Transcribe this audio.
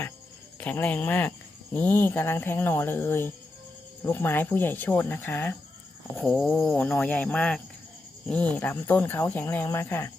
แข็งแรงมาก นี่กำลังแทงหน่อเลย ลูกไม้ผู้ใหญ่โชตินะคะ โอ้โห หน่อใหญ่มาก นี่ลำต้นเขาแข็งแรงมากค่ะ